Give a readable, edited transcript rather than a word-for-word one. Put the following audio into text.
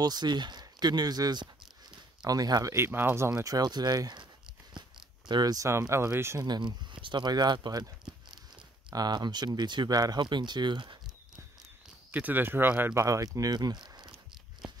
We'll see. Good news is I only have 8 miles on the trail today. There is some elevation and stuff like that, but shouldn't be too bad. Hoping to get to the trailhead by like noon.